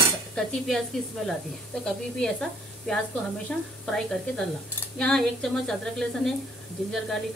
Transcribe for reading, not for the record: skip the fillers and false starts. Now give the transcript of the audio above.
कच्ची प्याज की स्मेल आती है। तो कभी भी ऐसा प्याज को हमेशा फ्राई करके डालना। यहाँ 1 चम्मच अदरक लहसुन है, जिंजर गार्लिक।